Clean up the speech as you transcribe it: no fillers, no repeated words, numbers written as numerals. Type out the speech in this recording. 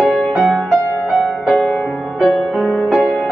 (no speech)